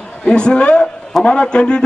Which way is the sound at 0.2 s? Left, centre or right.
Centre.